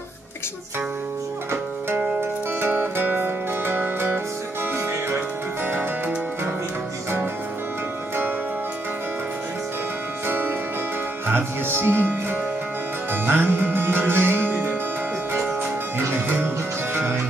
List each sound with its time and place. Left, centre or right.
2.6 s music: right
5.7 s music: right
10.2 s music: right
16.1 s music: right